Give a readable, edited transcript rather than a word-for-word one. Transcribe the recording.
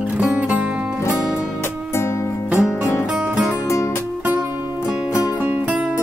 (no speech)